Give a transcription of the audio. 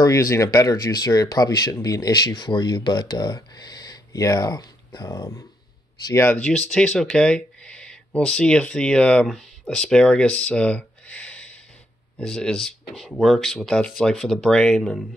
Using a better juicer, it probably shouldn't be an issue for you, but yeah. So yeah, the juice tastes okay. We'll see if the asparagus is works, what that's like for the brain, and